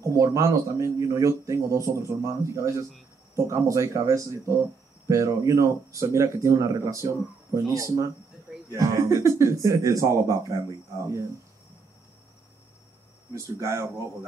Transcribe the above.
Como hermanos también, yo tengo dos otros hermanos y que a veces tocamos ahí cabezas y todo, pero se mira que tiene una relación buenísima. Yeah, it's all about family. Mr. Gallo Rojo.